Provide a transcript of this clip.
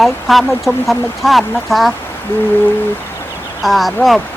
พามาชมธรรมชาตินะคะ ดู รอบ